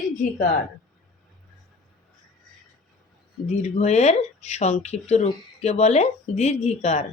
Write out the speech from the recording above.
দীর্ঘিকার। দীর্ঘ এর সংক্ষিপ্ত রূপকে বলে দীর্ঘিকার।